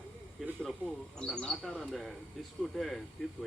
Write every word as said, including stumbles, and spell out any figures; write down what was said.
இருக்கிறப்போ அந்த நாட்டார் அந்த டிஸ்பியூட்டை தீர்த்து.